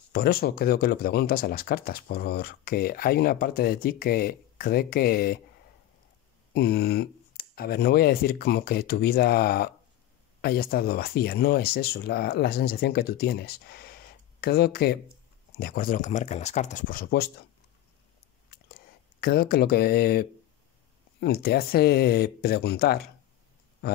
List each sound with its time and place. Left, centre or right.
0.1 s speech: left
6.5 s speech: left
19.2 s speech: left